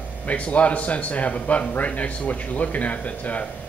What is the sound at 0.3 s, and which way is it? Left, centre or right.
Speech, left.